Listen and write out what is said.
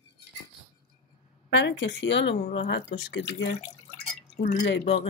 برای اینکه خیالمون راحت باشه که دیگه گلوله باقی.